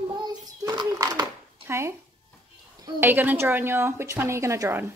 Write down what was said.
Hey? Are you going to draw on your, which one are you going to draw on?